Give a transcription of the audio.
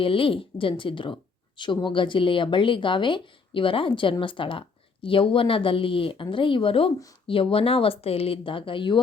ಜನಿಸಿದರು. ಶಿವಮೊಗ್ಗ ಜಿಲ್ಲೆಯ ಬಳ್ಳಿಗಾವೆ ಇವರ ಜನ್ಮಸ್ಥಳ. ಯೌವನದಲ್ಲಿಯೇ ಅಂದರೆ ಇವರು ಯೌವನಾವಸ್ಥೆಯಲ್ಲಿದ್ದಾಗ, ಯುವ.